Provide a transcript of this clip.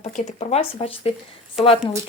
Пакетик порвався, бачите, салатний.